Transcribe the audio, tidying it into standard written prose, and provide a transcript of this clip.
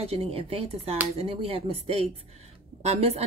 Imagining and fantasize. And then we have mistakes.